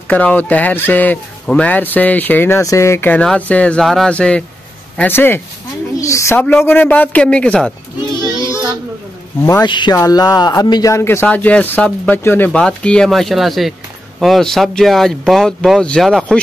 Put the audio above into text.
कराओ तहर से, हुमैर से, शहीना से, कैनात से, ज़ारा से, ऐसे सब लोगों ने बात की अम्मी के साथ। माशाअल्लाह अम्मी जान के साथ जो है सब बच्चों ने बात की है माशाअल्लाह से, और सब जो है आज बहुत बहुत ज़्यादा खुश।